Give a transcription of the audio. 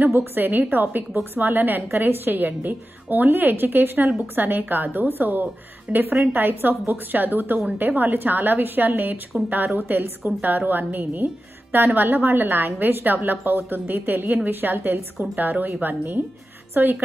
Books, any topic books వాళ్ళని encourage చేయండి. Only educational books అనే కాదు, so different types of books చదువుతూ ఉంటే వాళ్ళు చాలా విషయాలు నేర్చుకుంటారు, తెలుసుకుంటారు అన్నీని. దానివల్ల వాళ్ళ లాంగ్వేజ్ డెవలప్ అవుతుంది, తెలియని విషయాలు తెలుసుకుంటారు ఇవన్నీ. సో ఇక్కడ.